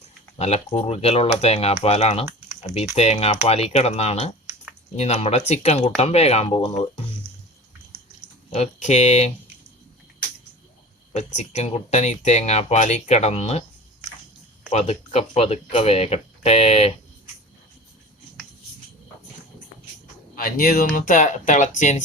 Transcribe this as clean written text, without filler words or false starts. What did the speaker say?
നല്ല കുറുകലുള്ള തേങ്ങാപ്പാലാണ്. അപ്പം ഈ തേങ്ങാപ്പാലിൽ കിടന്നാണ് ഇനി നമ്മുടെ ചിക്കൻ കുട്ടൻ വേകാൻ പോകുന്നത്. ഓക്കേ, അപ്പം ചിക്കൻ കുട്ടൻ ഈ തേങ്ങാപ്പാലിൽ കിടന്ന് പതുക്കെ പതുക്കെ വേകട്ടെ. ഇനി ഇതൊന്ന് തിളച്ചതിന്.